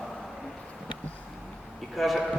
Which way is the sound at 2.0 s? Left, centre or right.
Centre.